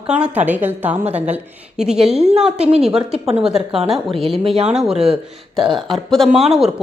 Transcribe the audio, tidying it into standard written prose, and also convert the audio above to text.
தடைகள், தாமதங்கள் இது எல்லாத்தையுமே நிவர்த்தி பண்ணுவதற்கான ஒரு எளிமையான ஒரு அற்புதமான ஒரு.